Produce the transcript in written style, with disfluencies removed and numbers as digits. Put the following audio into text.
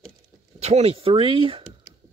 23.